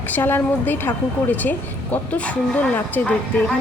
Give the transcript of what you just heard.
একশালার মধ্যেই ঠাকুর করেছে, কত সুন্দর লাগছে দেখতে। এখানে।